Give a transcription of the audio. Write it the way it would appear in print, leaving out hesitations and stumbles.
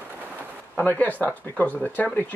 And I guess that's because of the temperature.